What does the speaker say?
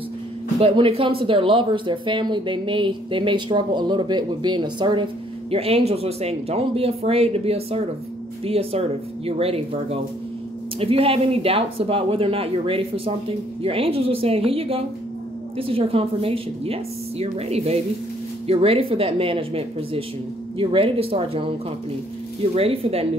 But when it comes to their lovers, their family, they may struggle a little bit with being assertive. Your angels are saying, don't be afraid to be assertive. Be assertive. You're ready, Virgo. If you have any doubts about whether or not you're ready for something, your angels are saying, here you go. This is your confirmation. Yes, you're ready, baby. You're ready for that management position. You're ready to start your own company. You're ready for that new